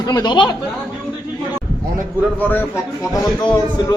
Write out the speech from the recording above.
অনেক ঘুরের পরে প্রথমত ছিল।